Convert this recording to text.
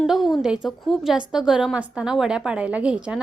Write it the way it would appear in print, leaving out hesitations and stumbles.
होऊन द्यायचं. खूप जास्त गरम असताना वड्या पाडायला घ्यायच्या.